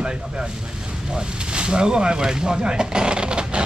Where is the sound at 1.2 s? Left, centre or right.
Right.